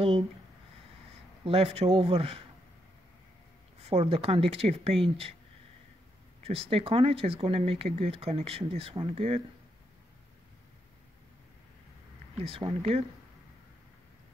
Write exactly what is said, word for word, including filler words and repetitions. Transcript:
Left over for the conductive paint to stick on it is gonna make a good connection. This one good, this one good.